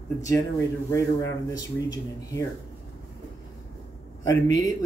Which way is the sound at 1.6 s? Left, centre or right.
Centre.